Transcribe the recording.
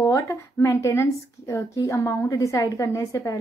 Maintenance की amount decide करने से पहले।